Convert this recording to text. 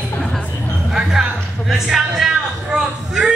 All right, let's count down from three.